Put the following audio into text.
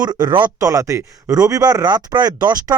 রথতলাতে। রবিবার রাত প্রায় 10টা।